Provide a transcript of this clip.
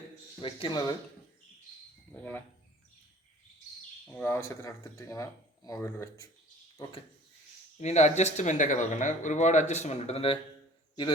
വെക്കുന്നത് ഇങ്ങനെ നമുക്ക് ആവശ്യത്തിന് എടുത്തിട്ട് ഇങ്ങനെ മൊബൈൽ വെച്ചു. ഓക്കെ, ഇനി ഇതിന്റെ അഡ്ജസ്റ്റ്മെന്റ് ഒക്കെ നോക്കണേ. ഒരുപാട് അഡ്ജസ്റ്റ്മെന്റ് ഉണ്ട് ഇതിന്റെ. ഇത്.